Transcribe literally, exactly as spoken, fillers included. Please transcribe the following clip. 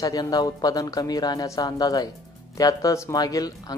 यंदा उत्पादन कमी राहण्याचा अंदाज आहे. त्यातच मागील.